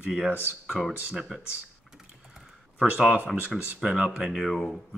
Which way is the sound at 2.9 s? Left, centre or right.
Centre.